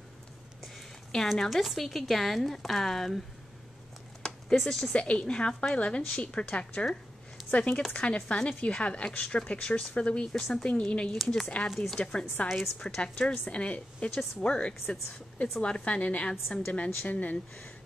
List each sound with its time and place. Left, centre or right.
0.7 s speech: centre
4.6 s speech: centre
4.9 s speech: left
10.3 s a woman's voice: centre
10.6 s a woman's voice: left
11.7 s speech: centre
12.0 s a woman's voice: centre
16.4 s a woman's voice: centre
16.7 s speech: left